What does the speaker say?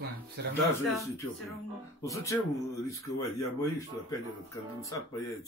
Все равно. Да, Даже если тепло. Все равно. Ну зачем рисковать? Я боюсь, что опять этот конденсат появится.